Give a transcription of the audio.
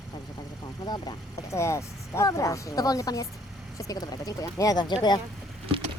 Także tak. No dobra. Tak to jest. Tak to właśnie Dobra, dowolny pan jest. Wszystkiego dobrego, dziękuję. Miłego, dziękuję.